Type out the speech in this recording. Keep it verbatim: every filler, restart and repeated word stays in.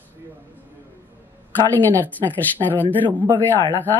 காளிங்க நர்த்தன கிருஷ்ணர் வந்து ரொம்பவே அழகாக.